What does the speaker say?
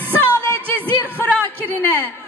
Sal e Cizîr xira kirine.